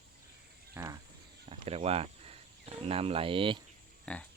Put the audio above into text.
เรียกว่า น้ำไหล